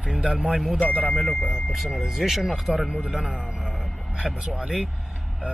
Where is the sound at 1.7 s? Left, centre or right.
Centre.